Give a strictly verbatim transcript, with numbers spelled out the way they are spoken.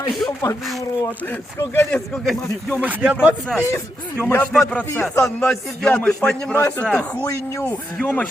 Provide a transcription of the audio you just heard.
Ёбаный в рот. Сколько лет, сколько лет. Съемочный Я процесс. Подписан, я Съемочный процесс. Подписан на тебя, ты Съемочный процесс. понимаешь Эту хуйню? Съемочный.